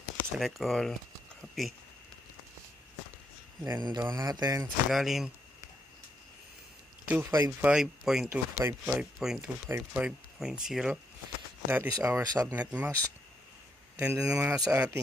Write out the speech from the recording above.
Select all, copy. Then down natin sa lalim, 255.255.255.0. That is our subnet mask. Then doon naman sa ating